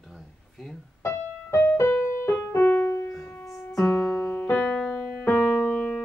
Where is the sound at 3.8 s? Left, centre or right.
Left.